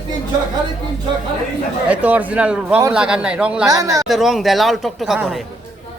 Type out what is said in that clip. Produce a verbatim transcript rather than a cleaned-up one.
এই তো অরিজিনাল, রং লাগান নাই, রং লাগান নাই, রং দেয় লাল টকটকা করে।